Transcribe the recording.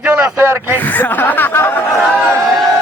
আছে আর কি।